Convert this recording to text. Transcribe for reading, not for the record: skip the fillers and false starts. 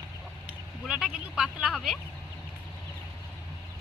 গোলাটা কিন্তু পাতলা হবে।